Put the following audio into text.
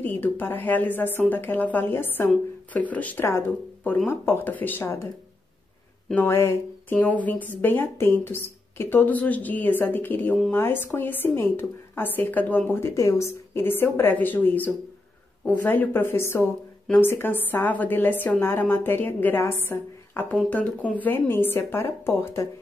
Para a realização daquela avaliação foi frustrado por uma porta fechada. Noé tinha ouvintes bem atentos que todos os dias adquiriam mais conhecimento acerca do amor de Deus e de seu breve juízo. O velho professor não se cansava de lecionar a matéria graça, apontando com veemência para a porta.